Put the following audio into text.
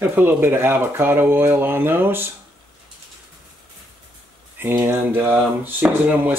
Gonna put a little bit of avocado oil on those and season them with